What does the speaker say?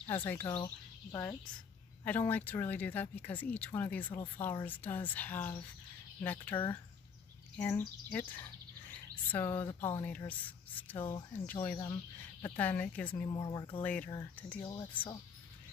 As I go, but I don't like to really do that because each one of these little flowers does have nectar in it, so the pollinators still enjoy them, but then it gives me more work later to deal with. So.